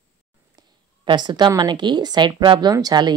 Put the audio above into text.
ప్రస్తుతం మనకి site problem చాలా.